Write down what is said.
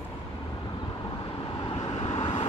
(no speech)